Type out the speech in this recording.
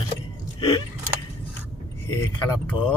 โอเคครับผ